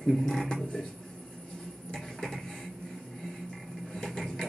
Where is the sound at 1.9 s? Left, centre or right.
Centre.